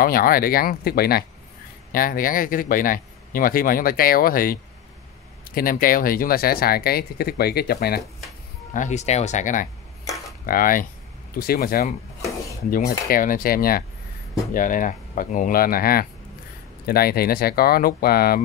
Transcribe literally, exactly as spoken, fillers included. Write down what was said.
Nhỏ này để gắn thiết bị này nha, để gắn cái, cái thiết bị này. Nhưng mà khi mà chúng ta treo á thì khi anh em treo thì chúng ta sẽ xài cái cái thiết bị cái chụp này nè. Đó, khi treo thì xài cái này. Rồi chút xíu mình sẽ hình dung hình treo anh em xem nha. Giờ đây nè, bật nguồn lên nè ha. Trên đây thì nó sẽ có nút uh,